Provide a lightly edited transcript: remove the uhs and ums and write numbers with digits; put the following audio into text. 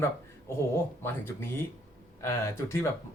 แบบโอ้โห มาถึงจุดนี้ จุดที่แบบ